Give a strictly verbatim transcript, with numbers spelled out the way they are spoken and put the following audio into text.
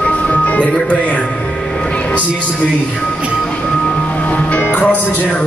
That your band seems to be crossing generations.